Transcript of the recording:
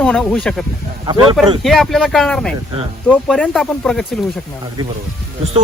होऊ शकत नाही. जोपर्यंत हे आपल्याला कळणार नाही तोपर्यंत आपण प्रगतशील होऊ शकणार नाही. अगदी बरोबर. नुसतं.